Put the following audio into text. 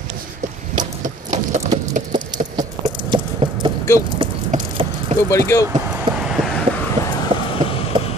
Go. Go, buddy, go.